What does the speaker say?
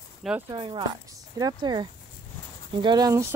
No throwing rocks. Get up there and go down the